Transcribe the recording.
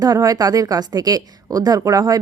উদ্ধার হয় তাদের কাছ থেকে। উদ্ধার করা হয়।